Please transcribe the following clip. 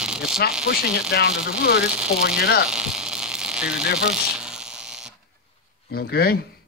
It's not pushing it down to the wood, it's pulling it up. See the difference? Okay.